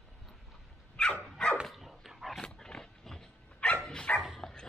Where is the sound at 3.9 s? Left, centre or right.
Centre.